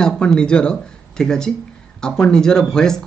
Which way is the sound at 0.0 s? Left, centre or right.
Centre.